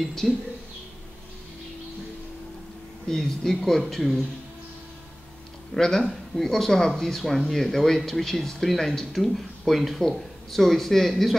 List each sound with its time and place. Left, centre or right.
0.0 s speech: centre
3.1 s speech: centre
5.8 s speech: centre